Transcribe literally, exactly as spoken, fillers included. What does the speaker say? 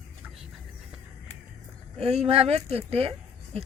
এইভাবে কেটে।